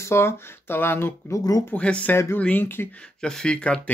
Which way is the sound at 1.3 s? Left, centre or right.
Left.